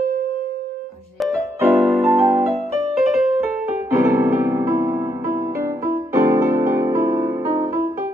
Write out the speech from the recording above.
(no speech)